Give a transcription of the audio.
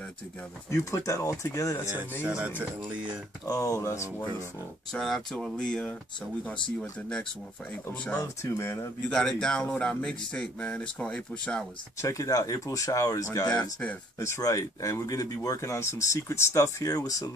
That together. You put that all together? That's amazing. Shout out to Aaliyah. Oh, that's wonderful. Shout out to Aaliyah. So we're going to see you at the next one for April Showers. I would love to, man. That'd be You got to great. download our mixtape, man. It's called April Showers. Check it out. April Showers, guys. That's right. And we're going to be working on some secret stuff here with some